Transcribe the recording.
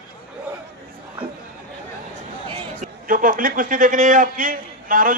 जो पब्लिक कुश्ती देखनी है आपकी नाराज।